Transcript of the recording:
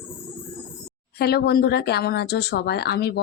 Hello বন্ধুরা, কেমন আছো সবাই? আমি।